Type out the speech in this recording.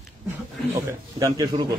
ওকে, গান কে শুরু করবে?